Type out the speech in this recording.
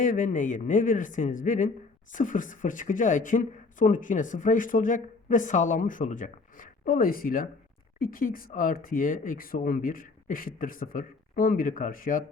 Ve n'ye ne verirseniz verin 0 0 çıkacağı için sonuç yine 0'a eşit olacak ve sağlanmış olacak. Dolayısıyla 2x artı y eksi 11 eşittir 0. 11'i karşıya.